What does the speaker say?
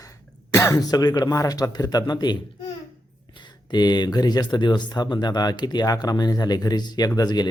सगळीकडे महाराष्ट्रात फिरतात ना ते. ते घरी जास्त दिवस थांबत नाही. आता किती 11 महिने झाले घरीच एकदाच गेले.